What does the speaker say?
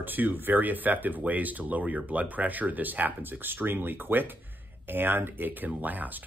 Two very effective ways to lower your blood pressure. This happens extremely quick and it can last.